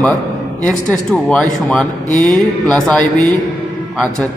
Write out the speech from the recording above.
X tends to Y সমান এ plus IB, আচ্ছা।